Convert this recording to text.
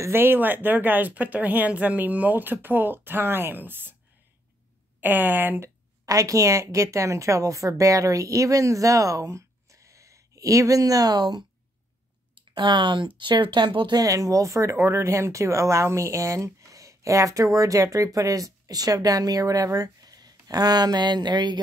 They let their guys put their hands on me multiple times. And I can't get them in trouble for battery, even though Sheriff Templeton and Wolford ordered him to allow me in afterwards, after he put his shoved on me or whatever. And there you go.